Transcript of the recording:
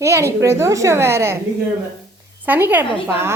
ஏ, அன்னைக்கு பிரதோஷம் வேற. சனிக்கிழமைப்பா.